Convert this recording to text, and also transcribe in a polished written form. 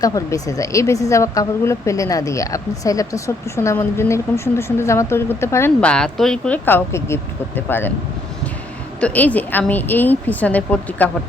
কাপড় বেঁচে যায়। এই বেঁচে যাওয়া কাপড়গুলো ফেলে না দিয়ে আপনি চাইলে আপনার ছোট্ট সোনামণির জন্য এরকম সুন্দর সুন্দর জামা তৈরি করতে পারেন বা তৈরি করে কাউকে গিফট করতে পারেন। তো এই যে আমি এই পিছনের পট্টি কাপড়।